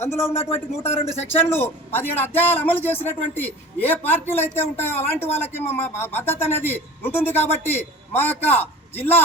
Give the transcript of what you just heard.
అందులో ఉన్నటువంటి 102 సెక్షన్లు 17 అధ్యాయాలు అమలు చేసినటువంటి ఏ పార్టీలు అయితే ఉంటాయో అలాంటి వాళ్ళకి మా మద్దతు అనేది ఉంటుంది. కాబట్టి మా యొక్క జిల్లా.